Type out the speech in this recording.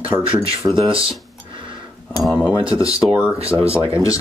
Cartridge for this. I went to the store because I was like, I'm just